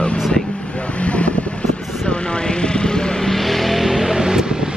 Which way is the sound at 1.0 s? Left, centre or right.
Left.